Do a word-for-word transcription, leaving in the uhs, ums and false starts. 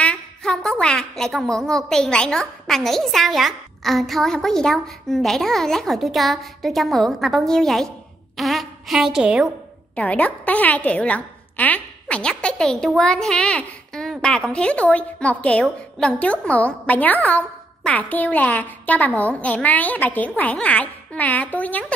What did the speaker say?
À, không có quà lại còn mượn ngược tiền lại nữa, bà nghĩ sao vậy? À, thôi không có gì đâu, để đó lát hồi tôi cho tôi cho mượn. Mà bao nhiêu vậy? À, hai triệu. Trời đất, tới hai triệu lận. À, mà nhắc tới tiền tôi quên ha. Ừ, bà còn thiếu tôi một triệu lần trước mượn, bà nhớ không? Bà kêu là cho bà mượn, ngày mai bà chuyển khoản lại, mà tôi nhắn tin.